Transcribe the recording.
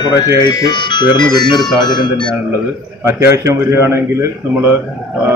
കുറേശ്ശെയായിട്ട് ഉയർന്നു വരുന്നൊരു സാഹചര്യം തന്നെയാണുള്ളത്. അത്യാവശ്യം വരികയാണെങ്കിൽ നമ്മൾ